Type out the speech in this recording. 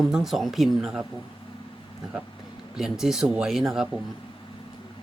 ทั้งสองพิมพ์นะครับผม นะครับเหรียญที่สวยนะครับผม